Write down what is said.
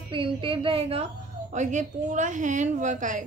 Printed रहेगा और ये पूरा हैंड वर्क आएगा।